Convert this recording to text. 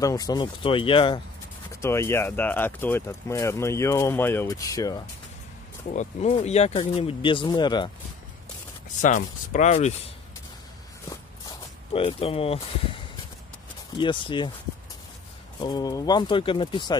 Потому что, ну, кто я, да, а кто этот мэр, ну, ё-моё, вы чё? Вот, ну, я как-нибудь без мэра сам справлюсь. Поэтому, если вам только написать.